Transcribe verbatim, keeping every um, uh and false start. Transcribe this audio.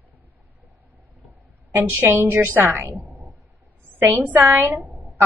and change your sign. Same sign,